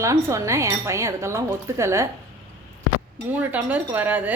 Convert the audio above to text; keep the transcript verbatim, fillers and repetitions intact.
சொன்னேன். என் பையன் அதுக்கெல்லாம் ஒத்துக்கலை. மூணு டம்ளருக்கு வராது.